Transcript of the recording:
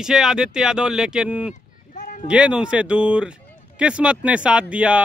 पीछे आदित्य यादव, लेकिन गेंद उनसे दूर, किस्मत ने साथ दिया।